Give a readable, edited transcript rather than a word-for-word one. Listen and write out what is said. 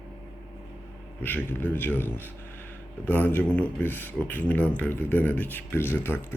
Bu şekilde bir cihazımız. Daha önce bunu biz 30 miliamperde denedik. Prize taktık.